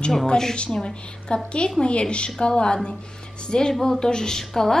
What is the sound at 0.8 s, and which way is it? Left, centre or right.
A woman's voice, left.